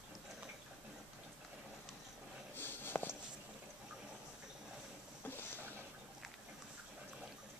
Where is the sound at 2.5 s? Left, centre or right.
Left.